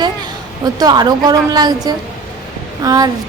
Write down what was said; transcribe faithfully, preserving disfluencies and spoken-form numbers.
ও তো আরও গরম লাগছে। আর।